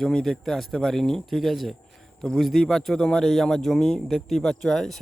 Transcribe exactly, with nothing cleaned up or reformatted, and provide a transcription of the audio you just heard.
জমি দেখতে আসতে পারিনি, ঠিক আছে? তো বুঝতেই পারছো তোমার এই আমার জমি দেখতেই পাচ্ছ।